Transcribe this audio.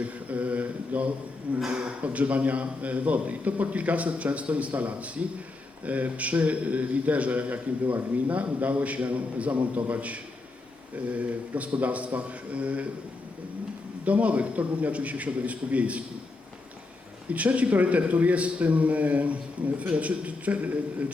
Do podgrzewania wody. I to po kilkaset często instalacji przy liderze, jakim była gmina, udało się zamontować w gospodarstwach domowych, to głównie oczywiście w środowisku wiejskim. I trzeci priorytet, który jest tym,